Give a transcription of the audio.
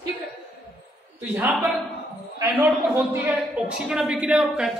ठीक है, तो यहां पर एनोड पर होती है ऑक्सीकरण अभिक्रिया और